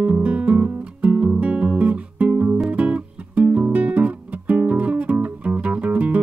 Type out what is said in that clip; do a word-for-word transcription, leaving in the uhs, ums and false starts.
(no speech)